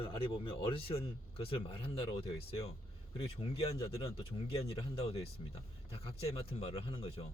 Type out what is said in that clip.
아래 보면 어리석은 것을 말한다라고 되어 있어요. 그리고 존귀한 자들은 또 존귀한 일을 한다고 되어 있습니다. 다 각자의 맡은 바를 하는 거죠.